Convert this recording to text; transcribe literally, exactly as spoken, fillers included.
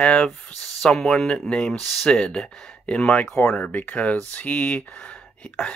Have someone named Sid in my corner because he, he